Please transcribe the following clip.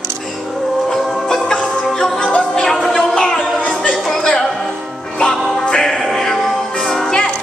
But you must be out of your mind. These people, they're barbarians. Yes.